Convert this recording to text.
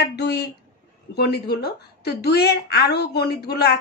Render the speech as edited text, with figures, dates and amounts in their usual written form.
আর 2 গণিতগুলো, তো 2-এর আরও গণিতগুলো।